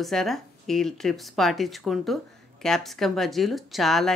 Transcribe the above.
చూసారా, ఈ tips పాటించుకుంటూ capsicum బజ్జీలు చాలా